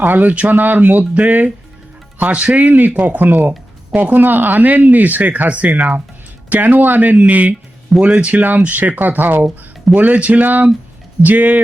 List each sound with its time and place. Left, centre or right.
0.0 s speech: right